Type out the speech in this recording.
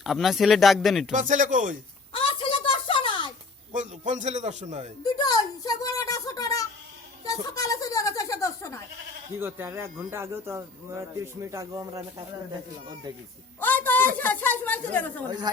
আপনার ছেলে ডাক দেন একটু। তোমার ছেলে কই? আমার ছেলে দর্শনায়। কোন ছেলে দর্শন হয়? দুটোই, সে বড়টা ছোটটা, সে সকালে চলে গেছে, সে দর্শনায়। কি করতে? আরে 1 ঘন্টা আগেও তো, 30 মিনিট আগেও আমরা কাজ করে দেখলাম, দেখেছি। ওই তো শেষ সময় চলে গেছে মনে হয়।